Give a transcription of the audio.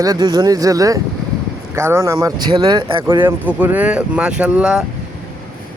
ছেলে দুজনই জেলে, কারণ আমার ছেলে অ্যাকোয়ারিয়াম পুকুরে মাশাল্লাহ।